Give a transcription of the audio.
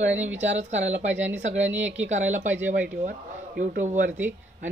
सगळ्यांनी विचारच करायला पाहिजे आणि सगळ्यांनी एकी करायला पाहिजे वाईटीवर, यूट्यूबवरती. आणि.